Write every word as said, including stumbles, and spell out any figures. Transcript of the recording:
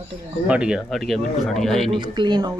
हट गया, हट गया, बिल्कुल हट गया, है ही नहीं। क्लीन हो।